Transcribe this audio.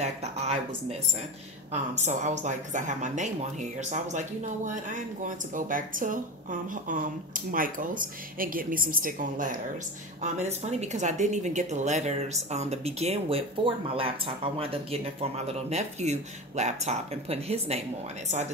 The I was missing. So I was like, because I have my name on here. So I was like, you know what? I am going to go back to Michael's and get me some stick-on letters. And it's funny because I didn't even get the letters to begin with for my laptop. I wound up getting it for my little nephew laptop and putting his name on it. So I